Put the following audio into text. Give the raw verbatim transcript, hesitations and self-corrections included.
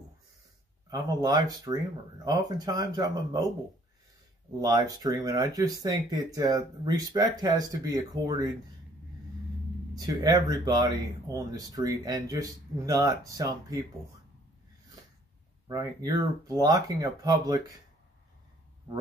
I'm a live streamer, and oftentimes I'm a mobile live stream, and I just think that uh, respect has to be accorded to everybody on the street and just not some people, right? You're blocking a public